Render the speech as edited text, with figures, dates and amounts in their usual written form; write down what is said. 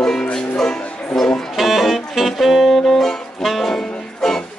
(no speech)